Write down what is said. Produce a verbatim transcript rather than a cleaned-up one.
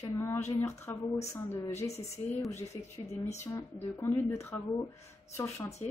Actuellement ingénieur travaux au sein de G C C où j'effectue des missions de conduite de travaux sur le chantier.